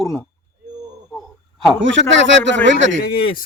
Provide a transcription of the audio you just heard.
पूर्ण. हा. होऊ शकतं का साहेब, तसं होईल का ते?